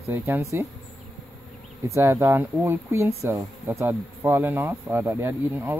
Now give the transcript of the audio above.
So you can see it's either an old queen cell that had fallen off or that they had eaten out.